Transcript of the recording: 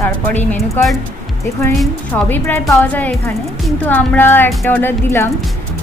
তারপরে এই menu card দেখে নিন, সবই প্রায় পাওয়া যায় এখানে, কিন্তু আমরা একটা অর্ডার দিলাম।